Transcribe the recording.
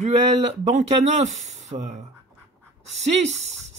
Duel banque à 9. 6.